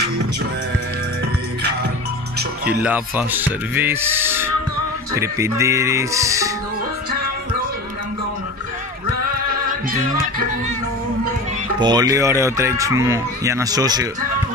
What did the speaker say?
Κιλάφας σερβίς, Τριπιντήρης. Πολύ ωραίο τρέξιμο για να σώσει.